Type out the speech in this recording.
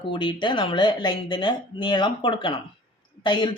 കൂടിയിട്ട് നമ്മൾ ലെങ്തിന് നീളം കൊടുക്കണം. തയ്യൽ.